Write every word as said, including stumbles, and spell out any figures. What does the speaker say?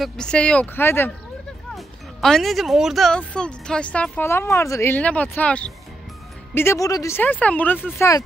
Yok bir şey yok. Hadi. Anneciğim orada asıl taşlar falan vardır. Eline batar. Bir de burada düşersen burası sert.